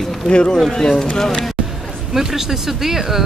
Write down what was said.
Героям слава! Ми прийшли сюди.